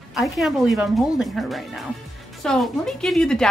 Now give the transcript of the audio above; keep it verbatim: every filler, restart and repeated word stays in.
I can't believe I'm holding her right now. So let me give you the